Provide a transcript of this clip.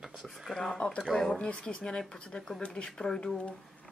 Tak se... A takový hodně stísněný pocit, jakoby když projdu.